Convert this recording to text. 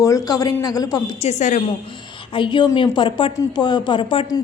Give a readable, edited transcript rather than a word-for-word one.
Gold covering నగలు పంపించేశారేమో. అయ్యో, మేము పొరపాటున.